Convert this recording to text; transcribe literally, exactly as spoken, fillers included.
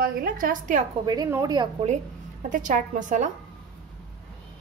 ಆಗಿಲ್ಲ, ಜಾಸ್ತಿ ಹಾಕ್ಕೋಬೇಡಿ, ನೋಡಿ ಹಾಕ್ಕೊಳ್ಳಿ. ಮತ್ತು ಚಾಟ್ ಮಸಾಲ.